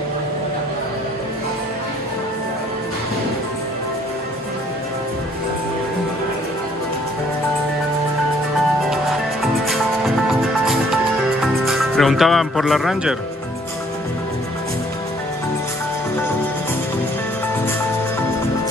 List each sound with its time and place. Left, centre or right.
8.9 s music: centre
11.6 s speech: centre